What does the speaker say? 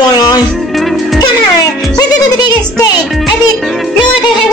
Going on? Come on, this is the biggest day. I mean, no one can.